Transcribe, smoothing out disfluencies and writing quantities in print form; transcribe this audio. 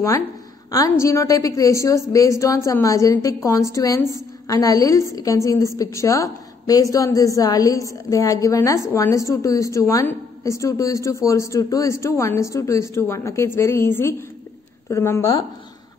1. And genotypic ratios based on some genetic constituents and alleles. You can see in this picture. Based on these alleles, they have given us 1:2:1 is to 2:4 is to 2 is to 1 is to 2 is to 1. Okay, it's very easy to remember.